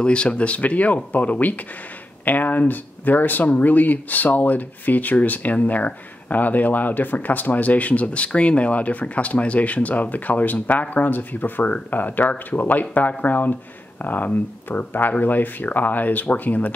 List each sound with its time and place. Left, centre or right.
0.0 s speech: left